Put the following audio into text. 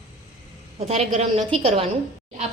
વધારે ગરમ નથી કરવાનું.